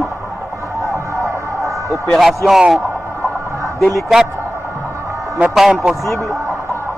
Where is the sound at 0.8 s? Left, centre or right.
Right.